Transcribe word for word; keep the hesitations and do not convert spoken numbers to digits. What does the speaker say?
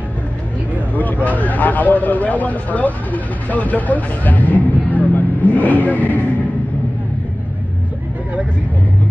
Gucci bag. I, I Or the red one as well, so you can tell the difference. Like I see.